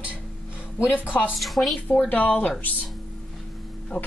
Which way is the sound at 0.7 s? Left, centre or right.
Left.